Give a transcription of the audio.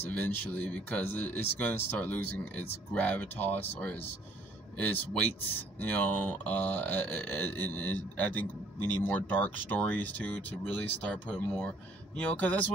Eventually, because it's going to start losing its gravitas or its weights, you know. I think we need more dark stories too, to really start putting more, you know, because that's